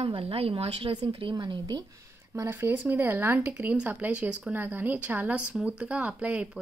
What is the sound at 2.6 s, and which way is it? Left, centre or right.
Speech, right.